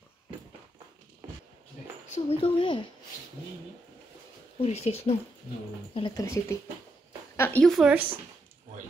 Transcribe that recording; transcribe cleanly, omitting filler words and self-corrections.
So we go where? What is this? No. No. Electricity. You first. Why?